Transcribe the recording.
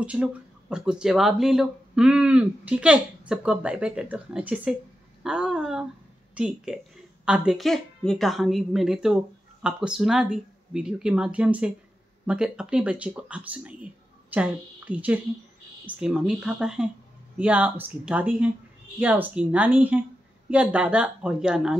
पूछ लो और कुछ जवाब ले लो। ठीक है, सबको अब बाय बाय कर दो अच्छे से। हाँ ठीक है। आप देखिए, ये कहानी मैंने तो आपको सुना दी वीडियो के माध्यम से, मगर अपने बच्चे को आप सुनाइए, चाहे टीचर हैं, उसके मम्मी पापा हैं, या उसकी दादी हैं, या उसकी नानी हैं, या दादा और या नानी।